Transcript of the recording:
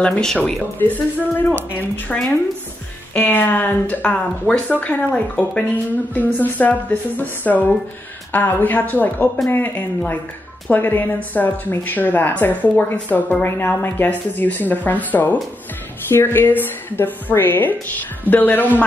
Let me show you. This is the little entrance, and we're still kind of like opening things and stuff. This is the stove. We have to like open it and like plug it in and stuff to make sure that it's like a full working stove. But right now my guest is using the front stove. Here is the fridge, the little